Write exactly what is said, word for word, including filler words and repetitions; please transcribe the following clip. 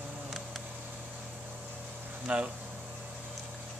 No.